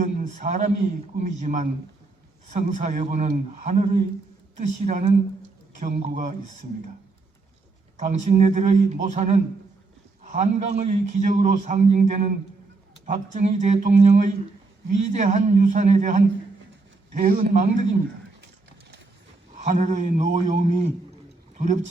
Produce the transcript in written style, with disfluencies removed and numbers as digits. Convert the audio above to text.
사람이 꾸미지만 성사 여부는 하늘의 뜻이라는 경구가 있습니다. 당신네들의 모사는 한강의 기적으로 상징되는 박정희 대통령의 위대한 유산에 대한 배은망덕입니다. 하늘의 노여움이 두렵지.